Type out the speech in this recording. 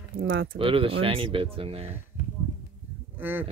Lots of What are the shiny bits in there?